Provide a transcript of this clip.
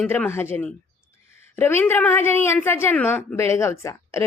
रवींद्र महाजनी. रवींद्र महाजनी यांचा जन्म बेळगावचा.